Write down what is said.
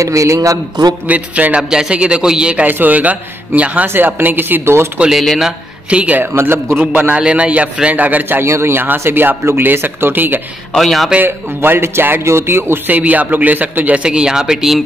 Willing a group with friend. अब जैसे कि देखो ये कैसे होएगा, यहाँ से अपने किसी दोस्त को ले लेना, ठीक है, मतलब ग्रुप बना लेना, या फ्रेंड अगर चाहिए तो यहाँ से भी आप लोग ले सकते हो, ठीक है। और यहाँ पे वर्ल्ड चैट जो होती है उससे भी आप लोग ले सकते हो। जैसे कि यहाँ पे टीम।